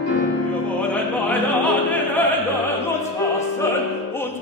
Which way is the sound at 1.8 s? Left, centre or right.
Centre.